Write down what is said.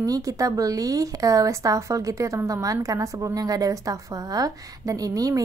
Ini kita beli wastafel gitu ya teman-teman, karena sebelumnya nggak ada wastafel. Dan ini